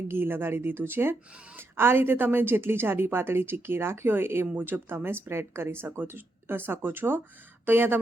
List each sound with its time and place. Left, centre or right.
0.1 s a woman's voice: right